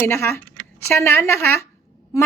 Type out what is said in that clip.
นะคะ ฉะนั้นนะคะ